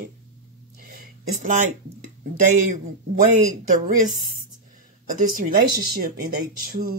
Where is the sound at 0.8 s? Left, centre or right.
Right.